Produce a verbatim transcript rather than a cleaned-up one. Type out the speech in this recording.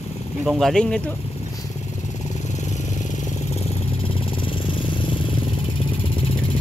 Singkong gading gitu.